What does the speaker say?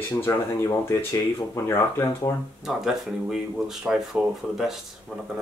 Or anything you want to achieve when you're at Glentoran? No, definitely. We will strive for the best. We're not going